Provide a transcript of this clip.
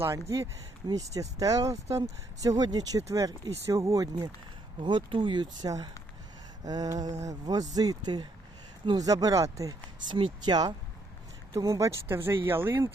Шотландії, в місті Стелстон. Сьогодні четвер, і сьогодні готуються возити, ну, забирати сміття. Тому, бачите, вже і ялинки.